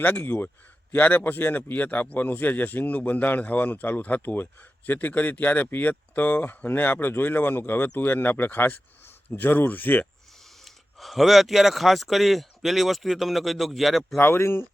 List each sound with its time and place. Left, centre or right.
0.0 s speech: left
11.0 s a man's voice: centre
14.2 s speech: left